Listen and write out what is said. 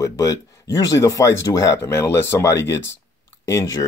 it. But usually the fights do happen, man, unless somebody gets injured.